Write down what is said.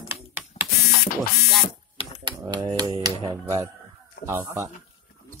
Wah. Wih, hebat. Alfa.